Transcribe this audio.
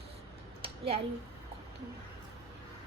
यार।